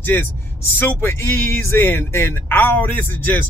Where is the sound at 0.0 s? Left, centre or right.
Left.